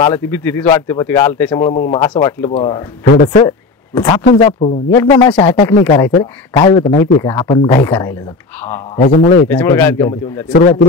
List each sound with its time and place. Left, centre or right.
0.0 s a man's voice: centre
9.0 s a man's voice: left
9.5 s a man's voice: centre
10.5 s speech: left